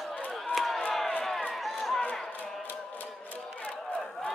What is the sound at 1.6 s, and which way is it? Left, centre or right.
Run, centre.